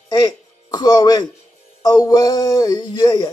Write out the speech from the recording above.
Ain't going away. Yeah.